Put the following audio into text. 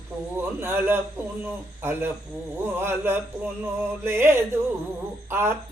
నలపును అలపు అలపును లేదు. ఆత్మ.